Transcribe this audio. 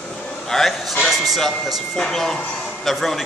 All right, so that's what's up. That's a full-blown Levrone.